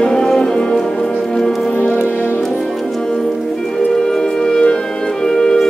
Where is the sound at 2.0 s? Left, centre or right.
Left.